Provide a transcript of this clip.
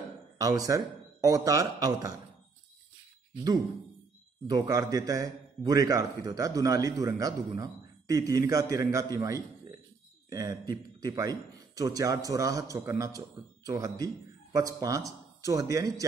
अवसर, अवतार, अवतार। दू, दो का अर्थ देता है, बुरे का अर्थ भी होता है। दुनाली, दुरंगा, दुगुना। ती तीन का, तिरंगा, तिमाई, तिपाई। चौ चार, चौराहा, चौकन्ना, चौहद्दी। पच पांच, चौहद्दी यानी।